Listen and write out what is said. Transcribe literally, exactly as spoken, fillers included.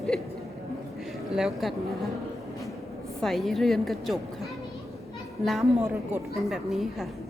แล้วกันนะคะ ใส่เรือนกระจกค่ะ น้ำมรกตเป็นแบบนี้ค่ะ